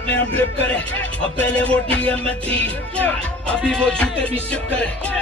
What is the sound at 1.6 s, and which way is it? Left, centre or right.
Music, centre.